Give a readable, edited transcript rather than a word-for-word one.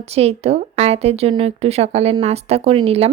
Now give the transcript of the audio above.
এই তো আয়াতের জন্য একটু সকালের নাস্তা করে নিলাম।